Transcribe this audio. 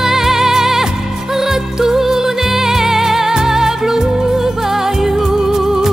Retourner à Blue Bayou.